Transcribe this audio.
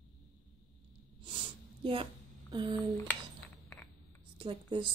Yeah, and it's like this.